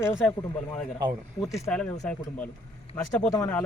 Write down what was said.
వ్యవసాయ కుటుంబాలు మా దగ్గర. అవును. పూర్తి స్థాయిలో వ్యవసాయ కుటుంబాలు నష్టపోతామనే.